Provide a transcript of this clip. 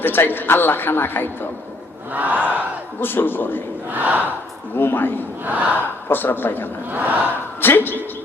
চাই, আল্লাহ খানা খাইতো, গোসল করে, ঘুমায়, প্রস্রাব পায়খানা। জি।